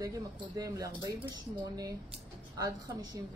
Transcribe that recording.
הדגם הקודם ל-48 עד 50.